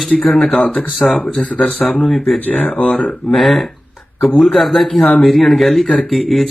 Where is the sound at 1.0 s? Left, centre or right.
Centre.